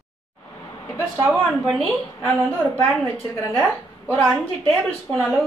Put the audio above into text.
இப்போ stove on பண்ணி நான் வந்து ஒரு பேன் வச்சுருக்கிறேங்க. ஒரு 5 டேபிள் ஸ்பூன் அளவு.